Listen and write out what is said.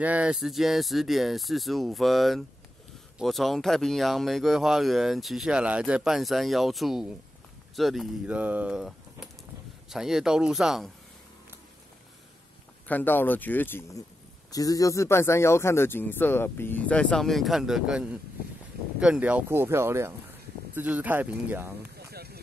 现在时间10点45分，我从太平洋玫瑰花园骑下来，在半山腰处这里的产业道路上看到了绝景，其实就是半山腰看的景色，比在上面看的更辽阔漂亮。这就是太平洋。